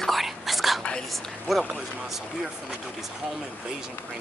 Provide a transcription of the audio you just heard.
Recording. Let's go. Alright, listen. What up, boys? So we are finna do this home invasion prank.